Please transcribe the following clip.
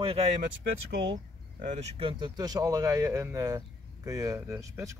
Mooie rijen met spitskool. Dus je kunt tussen alle rijen in kun je de spitskool.